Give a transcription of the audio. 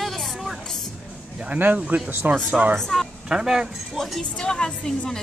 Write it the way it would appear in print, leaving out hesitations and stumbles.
The Snorks. Yeah, I know what the Snorks are. Turn it back. Well, he still has things on his.